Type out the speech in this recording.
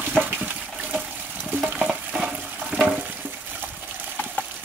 (no speech)